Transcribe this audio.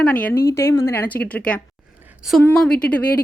நான் any time வந்து நினச்சிக்கிட்டு இருக்கேன். சும்மா விட்டுட்டு வேடிக்கை.